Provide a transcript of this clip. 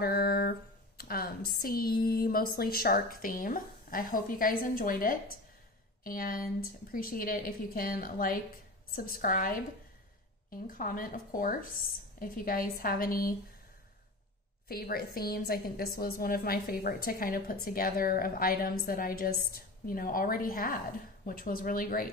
Sea, mostly shark theme. I hope you guys enjoyed it and appreciate it if you can like, subscribe, and comment, of course. If you guys have any favorite themes, I think this was one of my favorite to kind of put together of items that I just, you know, already had, which was really great.